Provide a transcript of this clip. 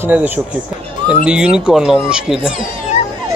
De çok yakın. Hem de unicorn olmuş kedi.